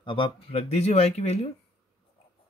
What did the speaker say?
अब आप रख दीजिए y की वैल्यू।